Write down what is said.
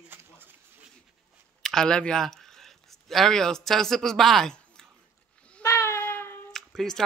I love y'all. Ariel, tell Sippers bye. Bye. Peace out.